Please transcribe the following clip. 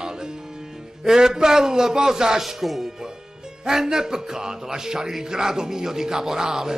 E bella posa 'a scopa. E n'è peccato lasciare il grado mio di caporale.